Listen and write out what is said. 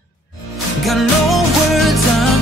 Got no words.